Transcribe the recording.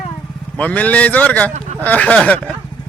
मम्मीला न्यायचं बरं का.